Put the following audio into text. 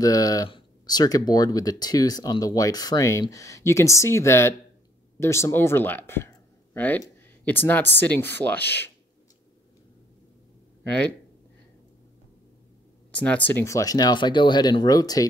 The circuit board with the tooth on the white frame, you can see that there's some overlap, right? It's not sitting flush, right? It's not sitting flush. Now, if I go ahead and rotate